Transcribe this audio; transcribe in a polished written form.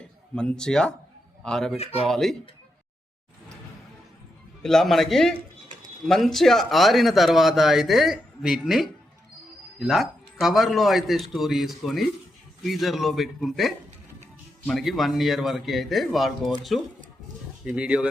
మంచిగా ఆరబెట్టుకోవాలి. ఇలా మనకి మంచిగా ఆరిన తర్వాత అయితే వీటిని ఇలా కవర్లో అయితే స్టోర్ చేసుకొని ఫ్రీజర్లో పెట్టుకుంటే మనకి 1 ఇయర్ వరకు అయితే వాడుకోవచ్చు. ఈ వీడియో.